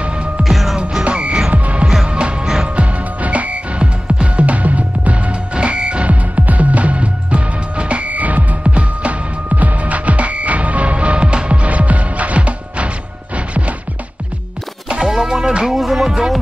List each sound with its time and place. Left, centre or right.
0.4 s music: centre
1.0 s music: right
2.4 s music: centre
2.7 s music: right
5.5 s music: right
15.0 s music: centre